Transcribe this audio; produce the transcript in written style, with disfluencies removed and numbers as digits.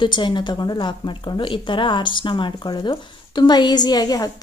ಚೈನ್ನ ತಗೊಂಡು ಲಾಕ್ ಮಾಡಿಕೊಂಡು ಈ ಥರ ಆರ್ಚ್ನ ಮಾಡ್ಕೊಳ್ಳೋದು ತುಂಬ ಈಸಿಯಾಗಿ.